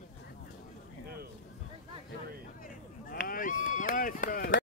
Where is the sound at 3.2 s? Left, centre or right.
Left.